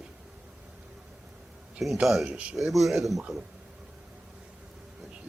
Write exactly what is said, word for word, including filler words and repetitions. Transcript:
Seni imtihan edeceğiz. E buyurun edin bakalım. Peki.